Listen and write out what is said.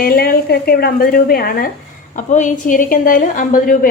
ഇലകൾക്കൊക്കെ ഇവിടെ 50 രൂപയാണ്. അപ്പോൾ ഈ ചീരയ്ക്ക് എന്തായാലും 50 രൂപയാണ്.